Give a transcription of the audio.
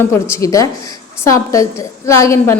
பொரிச்சிக்கிட்டேன். சாப்பிட்டு லாகின் பண்ண.